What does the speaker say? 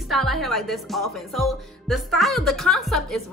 Style our hair like this often. So the style, the concept is